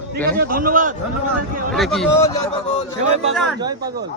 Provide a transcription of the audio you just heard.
ঠিক আছে, ধন্যবাদ। এটা কি? জয় পাগল, জয় পাগল।